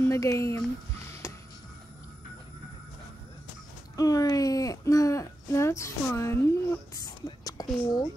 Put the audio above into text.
The game. Alright, that's fun. That's cool.